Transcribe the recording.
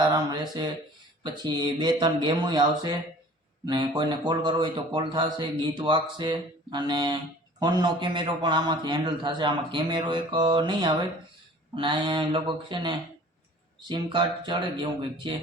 Alarm રહેશે, પછી બે ત્રણ ગેમોય આવશે ને કોઈને કોલ કરવો હોય તો કોલ થશે, ગીત વાગશે અને ફોનનો કેમેરો પણ આમાંથી હેન્ડલ થશે. આમાં કેમેરો એક નહીં આવે અને અહીંયા લગભગ છે ને સિમ કાર્ડ ચડે કે એવું કંઈક છે.